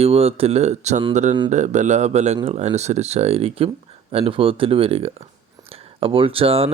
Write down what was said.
ജീവിതത്തിൽ ചന്ദ്രന്റെ ബലാബലങ്ങൾ അനുസരിച്ചായിരിക്കും അനുഭവത്തിൽ വരിക. അപ്പോൾ.